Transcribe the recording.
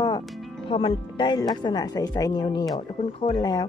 พอมันได้ลักษณะใสๆเหนียวๆข้นๆแล้ว